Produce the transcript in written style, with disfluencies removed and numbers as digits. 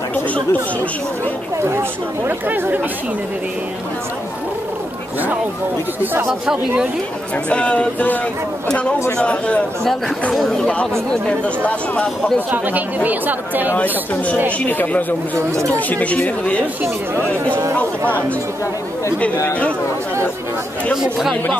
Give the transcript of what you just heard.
Thompson machine. Oh, dan krijgen we de machine weer. Wat hadden jullie? We gaan over naar Welke hadden jullie? En dat is het laatste wapen van Ze hadden geen geweer, ze hadden tanks. Ik heb wel zo'n machinegeweer. Is een automaat. Even weer terug.